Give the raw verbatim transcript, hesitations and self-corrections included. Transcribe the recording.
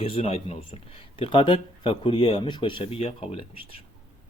Gözün aydın olsun. Dikkat et, fekuliye yapmış ve şebiye kabul etmiştir.